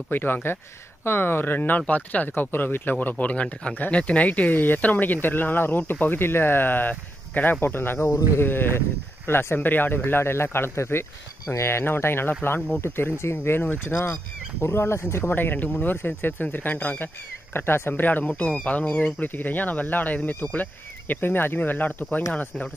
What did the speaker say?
போயிட்டு வாங்க, ஒரு 2 நாள் பார்த்துட்டு அதுக்கப்புறம் வீட்டில் கூட போடுங்கன்ட்டு இருக்காங்க. நேற்று நைட்டு எத்தனை மணிக்குன்னு தெரியல, நல்லா ரோட்டு பகுதியில் கிடா போட்டிருந்தாங்க. ஒரு நல்லா செம்பரி ஆடு வெள்ளாடு எல்லாம் கலந்தது. இவங்க என்ன பண்ணிட்டாங்க, நல்லா பிளான் போட்டு தெரிஞ்சு வேணும் வச்சு தான் ஒரு ஆளாக செஞ்சுருக்க மாட்டாங்க, 2-3 பேர் சேர்த்து சேர்த்து செஞ்சுருக்கான்றாங்க. கரெக்டாக செம்பரி ஆடு மட்டும் 11 பேர் பிடி தூக்கிட்டாங்க. ஆனால் வெள்ளாடை எதுவுமே தூக்கல. எப்பயுமே அதிகமாக வெள்ளாடை தூக்குவாங்க. ஆனால் இந்த வட்டம்.